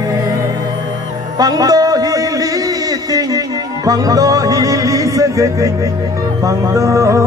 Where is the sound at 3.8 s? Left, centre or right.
Right.